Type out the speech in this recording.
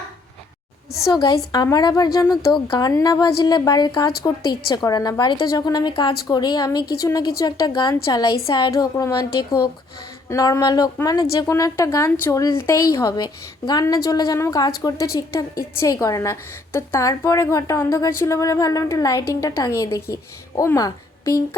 So guys, আমার আবার জানো তো গান না বাজলে বাড়ির কাজ করতে ইচ্ছে করে না। বাড়িতে যখন আমি কাজ করি, আমি কিছু না কিছু একটা গান চালাই, স্যাড হোক, রোমান্টিক হোক, নর্মাল হোক, মানে যে কোনো একটা গান চলতেই হবে। গান না চললে যেন আমার কাজ করতে ঠিকঠাক ইচ্ছেই করে না। তো তারপরে ঘরটা অন্ধকার ছিল বলে ভাবলাম একটু লাইটিংটা টাঙিয়ে দেখি। ও মা, পিঙ্ক।